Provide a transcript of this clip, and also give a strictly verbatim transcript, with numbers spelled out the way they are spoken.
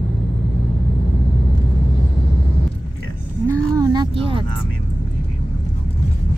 Yes. No, not yet. No,